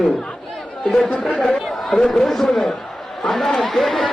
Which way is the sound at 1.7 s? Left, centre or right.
Centre.